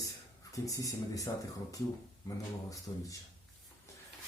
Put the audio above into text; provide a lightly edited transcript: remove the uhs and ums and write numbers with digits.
В кінці 70-х років минулого сторіччя.